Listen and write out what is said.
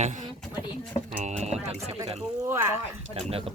อ๋อ ตำใส่กัน คั่ว ตำแล้วก็